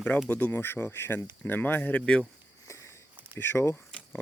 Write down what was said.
Брав, бо думав, що ще немає грибів. Пішов.